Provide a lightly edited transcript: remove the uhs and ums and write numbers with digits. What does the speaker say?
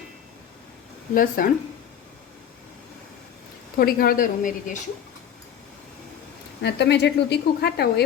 લસણ, થોડીક હળદર ઉમેરી દઈશું અને તમે જેટલું તીખું ખાતા હોય.